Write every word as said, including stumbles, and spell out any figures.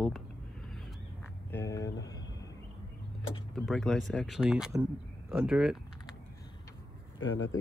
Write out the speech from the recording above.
And the brake light's actually un under it, and I think.